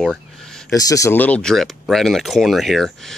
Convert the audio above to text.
It's just a little drip right in the corner here.